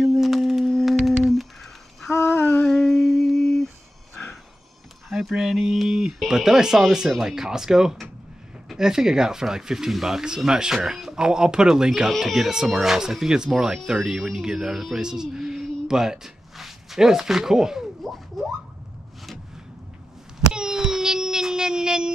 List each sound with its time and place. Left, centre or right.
0.1 s a sound: centre
0.8 s humming: centre
2.6 s humming: centre
5.3 s speech: centre
9.8 s speech: centre
10.2 s speech: right
12.1 s speech: centre; by 14.7 s right
14.7 s speech: centre
16.5 s a sound: centre
17.0 s speech: centre
18.4 s a sound: centre
20.4 s a sound: right